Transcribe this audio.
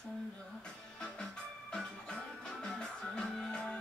Fundo. Tu cuerpo me.